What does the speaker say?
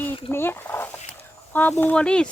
ทีนี้ พอบลูเบอร์รี่